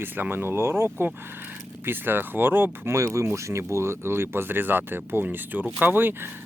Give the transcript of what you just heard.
Після минулого року, після хвороб, ми вимушені були позрізати повністю рукави.